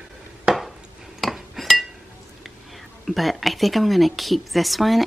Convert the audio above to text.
But I think I'm gonna keep this one.